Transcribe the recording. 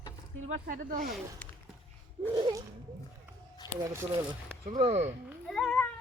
Silver সাইডে দেওয়া হবে। চলে গেল শুভ্র।